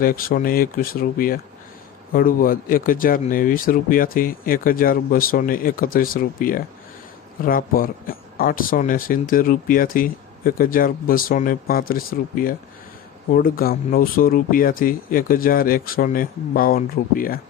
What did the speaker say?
121 રૂપિયા. હળવદ 1020 રૂપિયાથી 1231 રૂપિયા. રાપર 870 રૂપિયાથી 1235 રૂપિયા. વડગામ 900 રૂપિયાથી 1152 રૂપિયા.